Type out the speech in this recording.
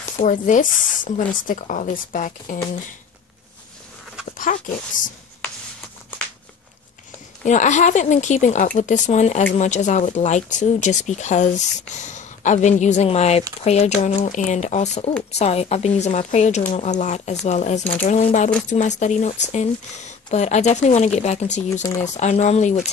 For this, I'm going to stick all this back in the pockets. You know, I haven't been keeping up with this one as much as I would like to, just because I've been using my prayer journal and also, oh, sorry, I've been using my prayer journal a lot as well as my journaling Bible to do my study notes in. But I definitely want to get back into using this. I normally would